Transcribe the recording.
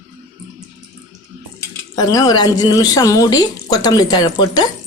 பாருங்க, ஒரு 5 நிமிஷம் மூடி கொத்தமல்லி தழை போட்டு.